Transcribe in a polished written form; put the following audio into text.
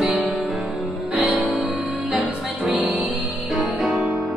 And that was my dream.